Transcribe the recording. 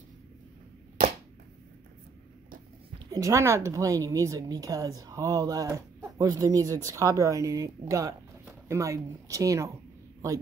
And try not to play any music because all that, what if the music's copyrighted and it got in my channel, like.